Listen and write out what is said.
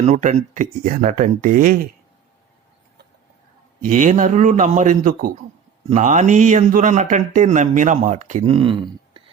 ఎనటంటే ఏ నరులు నమ్మరెందుకు, నానీ ఎందున నటంటే నమ్మిన మాట్కిన్.